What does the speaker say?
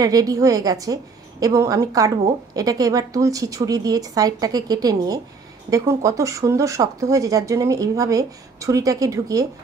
Ready হয়ে গেছে এবং আমি কাটবো এটাকে। এবার তুলছি ছুরি দিয়ে সাইডটাকে কেটে নিয়ে। দেখুন কত সুন্দর শক্ত হয়েছে, যার জন্য আমি এইভাবে ছুরিটাকে ঢুকিয়ে।